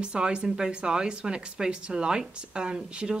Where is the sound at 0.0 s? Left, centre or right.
Centre.